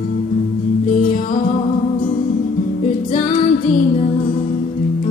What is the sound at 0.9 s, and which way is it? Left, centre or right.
Music, left.